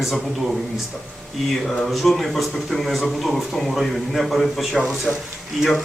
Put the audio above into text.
Забудови міста. І жодної перспективної забудови в тому районі не передбачалося. І як